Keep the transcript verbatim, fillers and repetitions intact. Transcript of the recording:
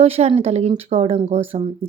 దోషాన్ని తొలగించుకోవడం కోసం.